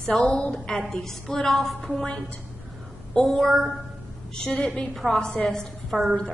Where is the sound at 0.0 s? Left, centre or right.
Centre.